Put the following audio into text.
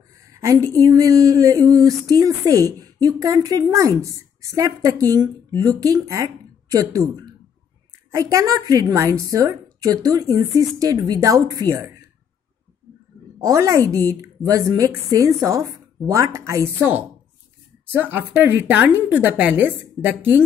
And you still say you can't read minds, snapped the king, looking at Chatur. I cannot read minds, sir, Chatur insisted without fear. All I did was make sense of what I saw. So after returning to the palace, the king